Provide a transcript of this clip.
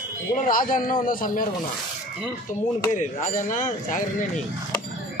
உங்களை ராஜா அண்ணா வந்தால் செம்மையாக இருக்கும்ண்ணா. இப்போ 3 பேர், ராஜாண்ணா, சேகரண்ணா, நீ.